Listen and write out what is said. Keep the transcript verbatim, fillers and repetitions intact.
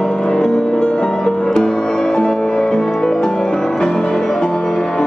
(no speech)